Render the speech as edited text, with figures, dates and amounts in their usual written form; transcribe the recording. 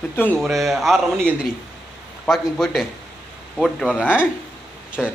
நீ தூங்கு, ஒரு 6:30 மணிக்கு எந்திரி, வாக்கிங் போயிட்டு ஓட்டிட்டு வர்றேன். சரி.